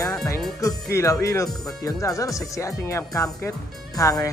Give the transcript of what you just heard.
Đánh cực kỳ là uy lực và tiếng ra rất là sạch sẽ cho anh em, cam kết hàng này.